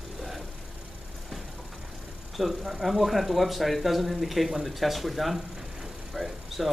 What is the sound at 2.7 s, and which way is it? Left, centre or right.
Speech, centre.